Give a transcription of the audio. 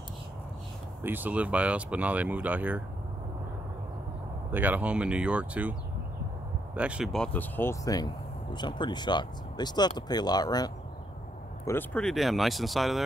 They used to live by us, but now they moved out here. They got a home in New York too. They actually bought this whole thing, which I'm pretty shocked. They still have to pay lot rent, but it's pretty damn nice inside of there.